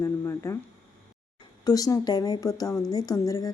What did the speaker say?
అనమాట. Tuition time అయిపోతూ ఉంది, తొందరగా.